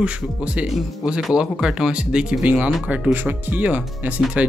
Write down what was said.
Você coloca o cartão SD que vem lá no cartucho aqui, ó, nessa